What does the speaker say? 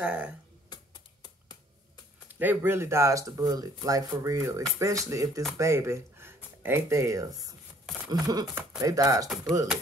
They really dodged the bullet, like for real, especially if this baby ain't theirs. They dodged the bullet.